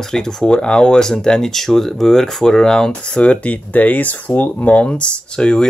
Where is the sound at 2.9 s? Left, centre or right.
Left.